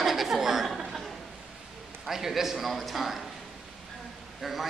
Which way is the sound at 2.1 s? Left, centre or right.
Centre.